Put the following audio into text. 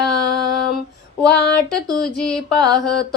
राम, वाट तुझी पाहतो.